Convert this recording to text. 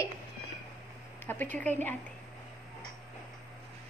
Picture kayo ni ate.